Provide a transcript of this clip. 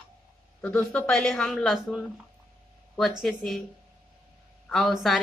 तो दोस्तों पहले हम लहसुन को अच्छे से और सारे।